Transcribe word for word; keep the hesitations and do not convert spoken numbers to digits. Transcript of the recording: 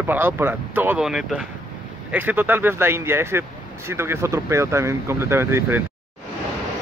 Preparado para todo, neta. Excepto tal vez la India, ese siento que es otro pedo también completamente diferente.